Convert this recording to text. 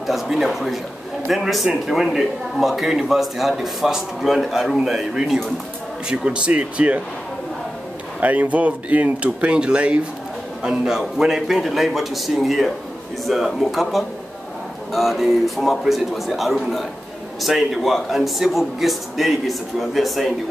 It has been a pleasure. Then recently, when the Makerere University had the first grand alumni reunion, if you could see it here, I involved in to paint live, and when I painted live, what you're seeing here is Mukapa, the former president, was the alumni, signed the work, and several guest delegates that were there signed the